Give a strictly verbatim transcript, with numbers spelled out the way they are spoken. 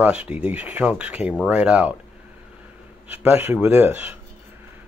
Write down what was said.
Rusty. These chunks came right out, especially with this.